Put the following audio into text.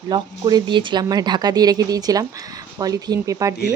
Lock করে দিয়েছিলাম, মানে ঢাকা দিয়ে রেখে দিয়েছিলাম পলিথিন পেপার দিয়ে।